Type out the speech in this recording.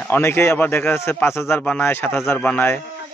অনেকেই আবার দেখা যাচ্ছে 5000 বানায়, 7000 বানায়।